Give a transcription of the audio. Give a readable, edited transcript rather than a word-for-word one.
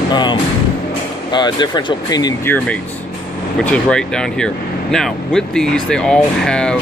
Differential pinion gear mates, which is right down here. Now, with these, they all have